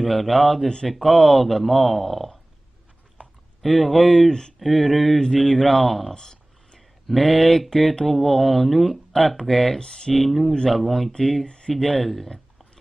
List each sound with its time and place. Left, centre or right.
0.0 s speech: centre
3.6 s speech: centre
4.3 s speech: left
4.6 s speech: centre
6.1 s a sound: left
7.1 s speech: centre
9.8 s speech: left
10.1 s speech: centre
11.4 s speech: left
11.8 s speech: centre